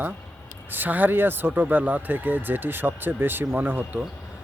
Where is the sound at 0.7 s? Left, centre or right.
Right.